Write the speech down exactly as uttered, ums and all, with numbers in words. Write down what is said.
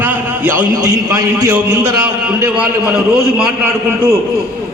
ఇంటి మా ఇంటి ముందర ఉండే వాళ్ళు మనం రోజు మాట్లాడుకుంటూ.